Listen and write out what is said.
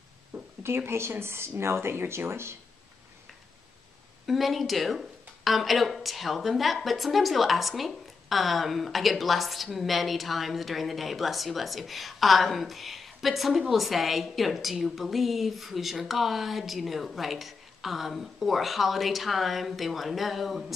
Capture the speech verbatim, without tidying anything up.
Do your patients know that you're Jewish? Many do. Um, I don't tell them that, but sometimes they will ask me. Um, I get blessed many times during the day. Bless you, bless you. Um, but some people will say, you know, do you believe? Who's your God? Do you know, right? Um, or holiday time, they want to know. Mm-hmm.